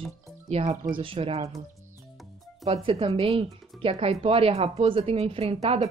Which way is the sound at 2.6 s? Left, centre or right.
Right.